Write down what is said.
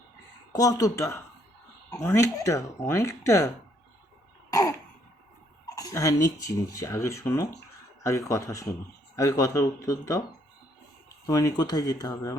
কতটা? অনেকটা, অনেকটা। হ্যাঁ, নিচ্ছি নিচ্ছি, আগে শোনো, আগে কথা শোনো, আগে কথার উত্তর দাও। তোমায় নিয়ে কোথায় যেতে হবে?